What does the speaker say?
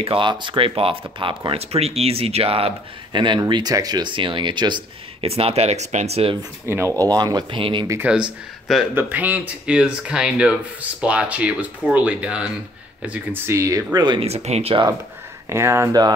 Scrape off the popcorn. It's a pretty easy job, and then retexture the ceiling. It's not that expensive, you know, along with painting, because the paint is kind of splotchy. It was poorly done, as you can see. It really needs a paint job. And